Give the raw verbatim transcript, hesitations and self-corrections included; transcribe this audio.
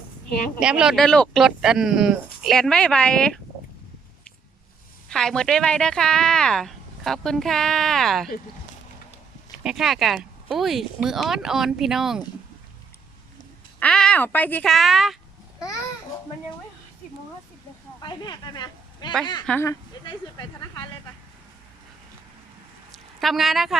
แหง แนมรถเด้อลูกรถอันแลนไวไวขายหมดไวๆเด้อค่ะ ขอบคุณค่ะ แม่ค่ะกะอุ้ย มืออ่อนอ่อนพี่น้อง อ้าว ไปสิคะ มันยังไม่สิบโมงห้าสิบเลยค่ะ ไปแม่ไปแม่แม่ ไปฮะฮะ ไปใส่สุดไปธนาคารเลยไป ทำงานนะคะ